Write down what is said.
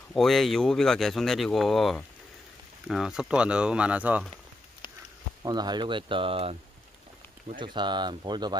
오후에 유후비가 계속 내리고 습도가 너무 많아서 오늘 하려고 했던 무측산 볼더.